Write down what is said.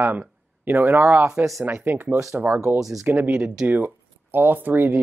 You know, in our office, and I think most of our goals is going to be to do all three of